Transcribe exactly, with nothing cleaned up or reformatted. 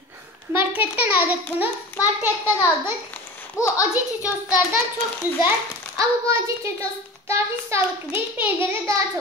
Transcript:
Marketten aldık bunu. Marketten aldık. Bu acı Cheetos'lardan çok güzel. Ama bu acı Cheetos'lar hiç sağlıklı değil. Peynirli daha çok.